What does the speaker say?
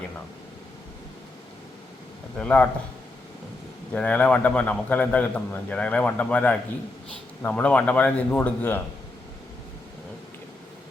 എന്തെല്ലാം ആട്ടെ, ജനങ്ങളെ മണ്ടന്മാർ, നമുക്കെല്ലാം എന്താ കിട്ടുന്നത്? ജനങ്ങളെ മണ്ടന്മാരാക്കി നമ്മൾ മണ്ടന്മാരെ നിന്ന് കൊടുക്കുക. ഓക്കെ.